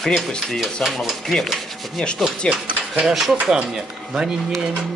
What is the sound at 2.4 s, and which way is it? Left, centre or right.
Speech, left.